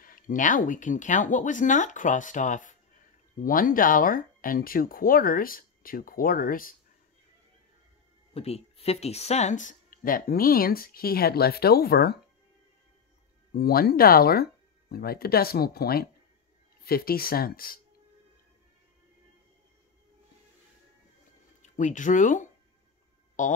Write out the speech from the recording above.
Now we can count what was not crossed off. $1 and 2 quarters, 2 quarters would be 50 cents. That means he had left over $1, we write the decimal point, 50 cents. We drew all